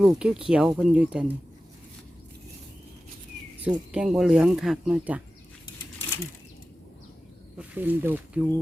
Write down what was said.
ลูกเขียวๆ เพิ่นอยู่จ้ะนี่ สุกยังบ่เหลืองคักเนาะจ้ะ ก็เป็นดกอยู่